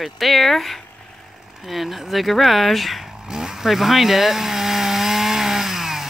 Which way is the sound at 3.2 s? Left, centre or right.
Centre.